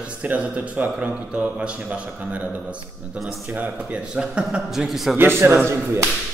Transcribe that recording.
Historia zatoczyła krąg i to właśnie wasza kamera do nas przyjechała jako pierwsza. Dzięki serdeczne. Jeszcze raz dziękuję.